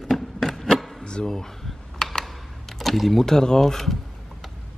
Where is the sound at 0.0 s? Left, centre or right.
Centre.